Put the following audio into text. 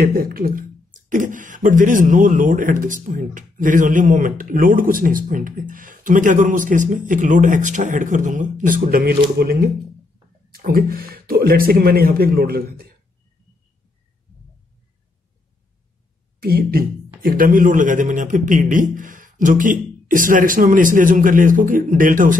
पे एक्ट लग रहा है, ठीक है। But there is no load at this point, there is only moment, load कुछ नहीं इस पॉइंट पे। तो मैं क्या करूंगा उस केस में, एक load extra add कर दूंगा जिसको डमी लोड बोलेंगे, ओके। तो let's say कि मैंने यहाँ पे एक लोड लगा दिया PD, एक डमी लोड लगा दिया मैंने यहाँ पे PD, जो कि इस डायरेक्शन में मैंने इसलिए अज्यूम कर लिया इसको कि डेल्टा उसी।